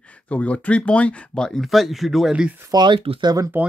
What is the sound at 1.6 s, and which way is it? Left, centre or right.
Speech, centre.